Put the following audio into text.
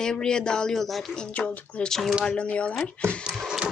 Buraya dağılıyorlar. İnce oldukları için yuvarlanıyorlar.